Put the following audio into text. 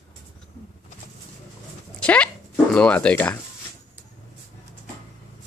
Che, no ate ka.